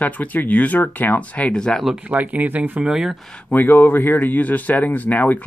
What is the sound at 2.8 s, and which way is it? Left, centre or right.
Speech, centre.